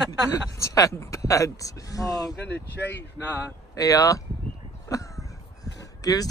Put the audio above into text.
10 pence. Oh, I'm going to change now. Here you are. Give us